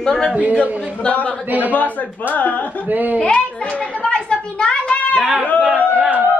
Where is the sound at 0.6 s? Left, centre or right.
Left.